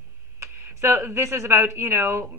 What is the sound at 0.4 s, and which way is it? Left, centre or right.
A woman's voice, right.